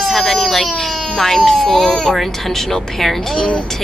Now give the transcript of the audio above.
Have any like mindful or intentional parenting